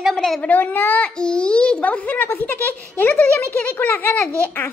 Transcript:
El nombre de Bruno y vamos a hacer una cosita que el otro día me quedé con las ganas de hacer.